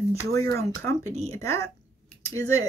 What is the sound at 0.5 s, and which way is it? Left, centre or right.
Speech, centre.